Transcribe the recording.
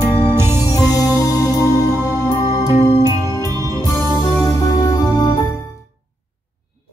(no speech)